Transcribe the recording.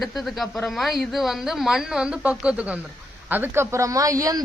எடுத்ததுக்கு அப்புறமா இது வந்து மண் வந்து பக்குவத்துக்கு வந்துடும். அதுக்கப்புறமா.